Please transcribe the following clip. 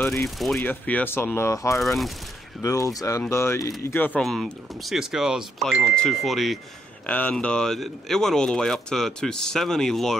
30, 40 FPS on higher end builds, and you go from CSGO, I was playing on 240, and it went all the way up to 270 low.